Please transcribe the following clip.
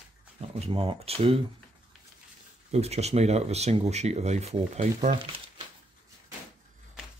That was Mark II. Both just made out of a single sheet of A4 paper.